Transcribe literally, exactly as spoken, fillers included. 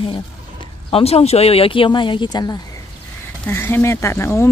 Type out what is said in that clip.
엄청 좋아요. 여기 엄마 여기 잘라. ให้แม่ตัดนะโอ้